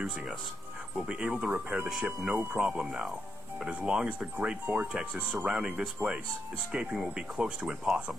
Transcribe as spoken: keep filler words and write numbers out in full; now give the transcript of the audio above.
Using us. We'll be able to repair the ship no problem now. But as long as the Great Vortex is surrounding this place, escaping will be close to impossible.